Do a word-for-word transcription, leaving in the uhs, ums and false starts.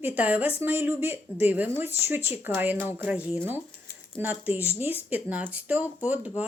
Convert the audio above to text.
Вітаю вас, мої любі! Дивимось, що чекає на Україну на тижні з п'ятнадцятого по.